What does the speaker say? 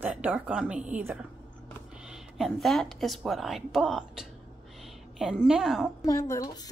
That dark on me either. And that is what I bought. And now my little